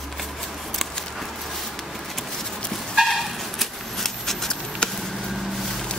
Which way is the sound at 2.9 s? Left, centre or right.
Centre.